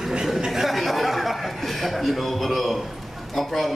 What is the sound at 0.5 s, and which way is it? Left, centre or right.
Chuckle, centre.